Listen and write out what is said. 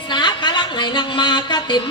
สากะลังไห้ลังมากะเต็ม